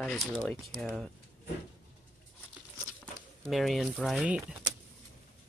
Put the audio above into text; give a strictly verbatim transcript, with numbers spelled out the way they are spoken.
That is really cute. Marion Bright.